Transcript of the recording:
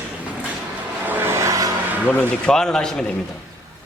이걸로 이제 교환을 하시면 됩니다.